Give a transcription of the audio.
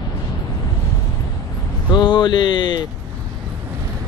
Olê.